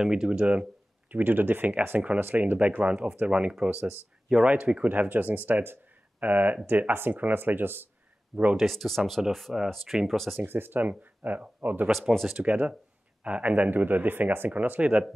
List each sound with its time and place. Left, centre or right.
0.0 s speech: centre
1.1 s speech: right
2.8 s speech: centre
4.8 s speech: right
8.5 s speech: centre
10.3 s speech: right
12.1 s speech: centre
12.4 s speech: right